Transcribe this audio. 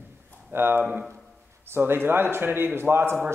So they deny the Trinity. There's lots of verses.